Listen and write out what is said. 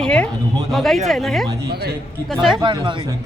हे मगाईचं आहे ना हे? कसं आहे?